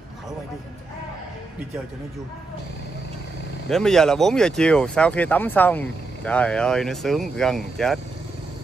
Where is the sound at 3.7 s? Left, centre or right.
Centre.